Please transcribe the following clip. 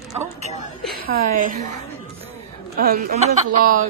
Hi. I'm gonna vlog.